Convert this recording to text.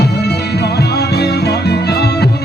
ધરતી મારા રે વાળિયા.